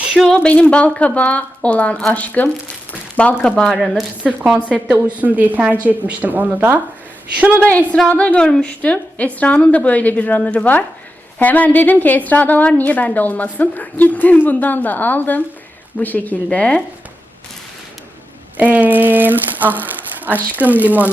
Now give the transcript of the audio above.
Şu benim bal kabağı olan aşkım. Bal kabağı runner. Sırf konsepte uysun diye tercih etmiştim onu da. Şunu da Esra'da görmüştüm. Esra'nın da böyle bir runner'ı var. Hemen dedim ki Esra'da var, niye bende olmasın? Gittim bundan da aldım. Bu şekilde. Ah aşkım limonu.